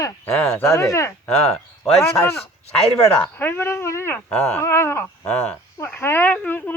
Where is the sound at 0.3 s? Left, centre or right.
Centre.